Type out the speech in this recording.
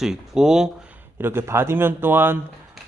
있고, 이렇게 바디면 또한